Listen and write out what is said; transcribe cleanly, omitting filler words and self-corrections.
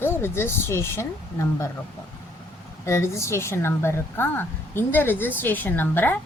Registration number இருக்கும். Registration number இருக்கா? இந்த ரிஜிஸ்ட்ரேஷன் நம்பரை.